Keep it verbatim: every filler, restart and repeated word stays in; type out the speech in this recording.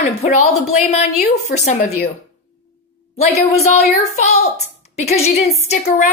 And put all the blame on you for some of you. Like it was all your fault because you didn't stick around.